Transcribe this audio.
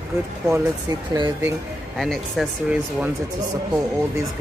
Good quality clothing and accessories wanted to support all these.